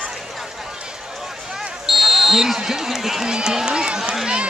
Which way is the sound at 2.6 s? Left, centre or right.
Centre.